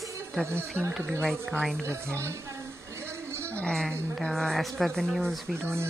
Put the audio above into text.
doesn't seem to be very kind with him. And as per the news, we don't